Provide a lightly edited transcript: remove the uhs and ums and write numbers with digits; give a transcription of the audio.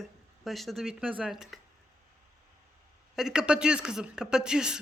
Başladı bitmez artık. Hadi kapatıyoruz kızım. Kapatıyoruz.